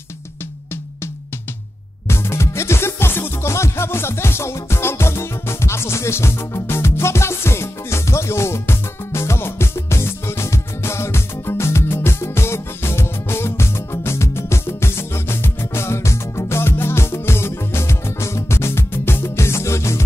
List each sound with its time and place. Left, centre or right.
2.0 s music: left